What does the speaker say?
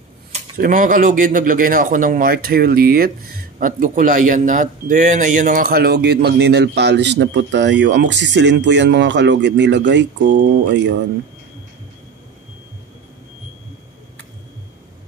So yung mga kalugit, naglagay na ako ng Martiolit at kukulayan na. Then, ayan mga kalugit, magni-nail polish na po tayo. Amoxicillin po yan mga kalugit, nilagay ko. Ayan.